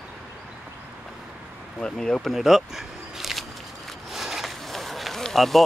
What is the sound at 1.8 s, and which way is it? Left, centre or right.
Speech, centre.